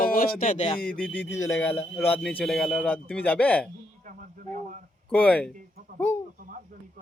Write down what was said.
অবস্থা দেখ। দিদি দিদি চলে গেল, রদনি চলে গেল। রদ, তুমি যাবে কই?